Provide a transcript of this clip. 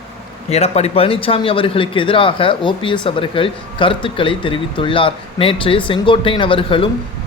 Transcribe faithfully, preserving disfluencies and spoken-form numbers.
எடப்பாடி பழனிசாமி அவர்களுக்கு எதிராக ஓபிஎஸ் அவர்கள் கருத்துக்களை தெரிவித்துள்ளார். நேற்று செங்கோட்டையன் அவர்களும்.